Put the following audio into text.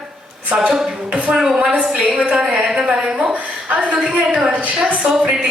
Such a beautiful woman is playing with her hair എന്ന് പറയുമ്പോൾ, I was looking at her, so pretty.